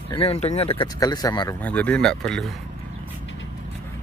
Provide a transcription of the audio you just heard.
Ini untungnya dekat sekali sama rumah, jadi tidak perlu.